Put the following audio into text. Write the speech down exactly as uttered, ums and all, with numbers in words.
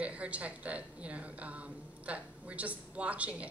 At HerTech that, you know, um, that we're just watching it.